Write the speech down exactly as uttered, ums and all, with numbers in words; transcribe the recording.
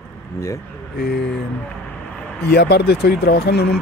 Yeah. Eh, y aparte estoy trabajando en un